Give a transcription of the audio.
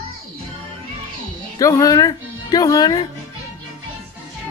Go, Hunter. Go, Hunter.